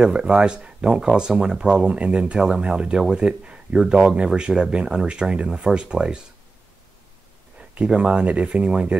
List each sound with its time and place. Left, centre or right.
0.0 s speech: centre
7.7 s speech: right